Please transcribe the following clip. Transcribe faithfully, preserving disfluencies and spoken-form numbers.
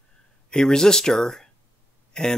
a resistor, and